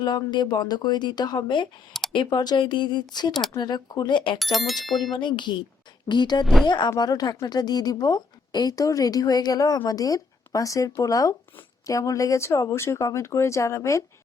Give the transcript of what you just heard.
Long দিয়ে বন্ধ করে দিতে হবে। এ পর্যায়ে দিয়ে দিচ্ছি ঢাকনাটা খুলে 1 চামচ পরিমাণে ঘি। ঘিটা দিয়ে আবারও ঢাকনাটা দিয়ে দিব। এই তো রেডি হয়ে গেল আমাদের মাছের পোলাও। কেমন লেগেছে অবশ্যই কমেন্ট করে জানাবেন।